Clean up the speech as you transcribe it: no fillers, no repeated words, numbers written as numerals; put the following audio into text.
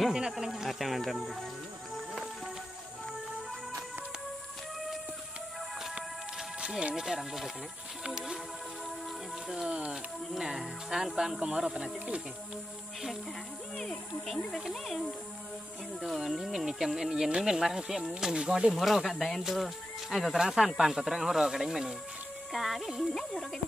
Seno tanañ. Acha, madam. Ye, neta rem dub akana? Endo, na, san pan kom horo tana chi chilike? Kage, enkañ dub akana. Endo, nimin nikam, en, iye, nimin marang te, en gondi horo kada, endo, añ do torang san pan ko torang horo kadañ mene. Kage, ninañ horo keda.